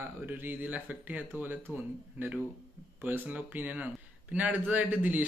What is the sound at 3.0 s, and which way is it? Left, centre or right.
A man's voice, right.